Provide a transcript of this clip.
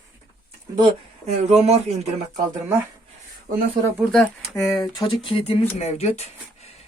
Bu romork indirme kaldırma. Ondan sonra burada çocuk kilidimiz mevcut.